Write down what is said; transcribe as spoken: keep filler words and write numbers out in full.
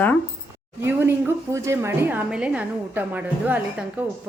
Evening ಪೂಜೆ ಮಾಡಿ ಆಮೇಲೆ ನಾನು ಊಟ ಮಾಡೋದು. ಅಲ್ಲಿ ತನಕ ಉಪ.